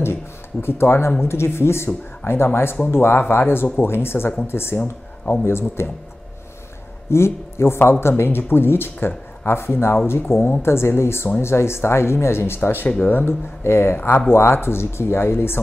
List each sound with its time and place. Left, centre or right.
0.0 s a sound: left
1.2 s speech: left
4.7 s speech: left
5.4 s speech: left
7.1 s speech: left